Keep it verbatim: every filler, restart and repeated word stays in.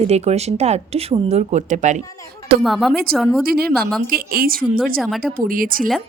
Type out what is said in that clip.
ডেকোরেশনটা আর একটু সুন্দর করতে পারি। তো মামামের জন্মদিনের মামামকে এই সুন্দর জামাটা পরিয়েছিলাম।